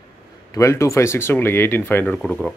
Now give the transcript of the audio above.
12,256 உங்களுக்கு 18,500 கொடுக்குறோம்.